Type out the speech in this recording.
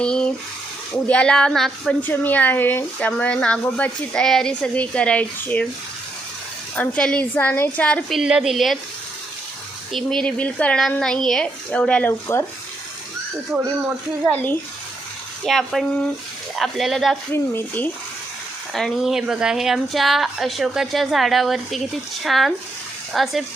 आणि उद्याला नागपंचमी आहे, त्यामुळे नागोबाची तयारी सगळी करायची. आमच्या लिझाने 4 पिल्लं दिलेत, ती मी रिव्हील करणार नाही आहे एवढ्या लवकर. ती थोडी मोठी झाली की आपल्याला दाखवीन मी ती. आणि हे बघा, हे आमच्या अशोकाच्या झाडावरती किती छान असे.